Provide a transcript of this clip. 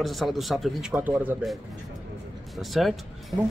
A sala do Safra é 24 horas aberta. Tá certo? Bom.